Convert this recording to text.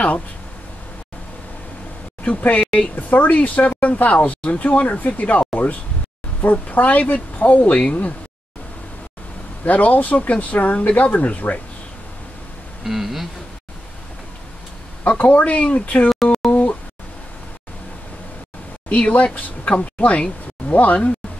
To pay $37,250 for private polling that also concerned the governor's race. Mm-hmm. According to Elect's complaint, one,